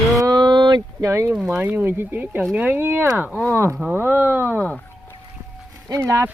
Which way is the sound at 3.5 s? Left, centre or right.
Right.